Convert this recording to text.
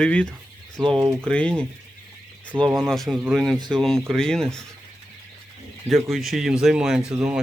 Привіт! Слава Україні! Слава нашим Збройним силам України! Дякуючи їм, займаємося домашнім.